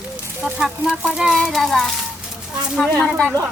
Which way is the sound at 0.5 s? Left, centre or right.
Centre.